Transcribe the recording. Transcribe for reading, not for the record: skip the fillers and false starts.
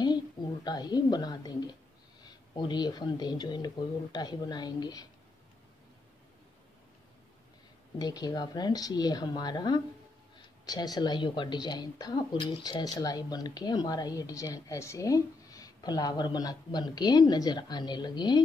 उल्टा ही बना देंगे और ये फंदे जो इनको भी उल्टा ही बनाएंगे। देखिएगा फ्रेंड्स, ये हमारा 6 सिलाइयों का डिजाइन था और ये 6 सिलाई बन के हमारा ये डिजाइन ऐसे फ्लावर बन के नजर आने लगे।